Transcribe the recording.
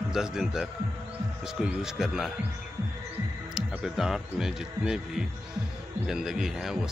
10 दिन तक इसको यूज करना है। आपके दांत में जितने भी गंदगी हैं वो।